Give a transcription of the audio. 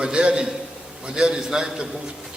Валерій, знаєте, був.